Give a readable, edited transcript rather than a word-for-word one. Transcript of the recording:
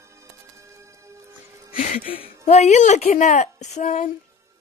What are you looking at, son?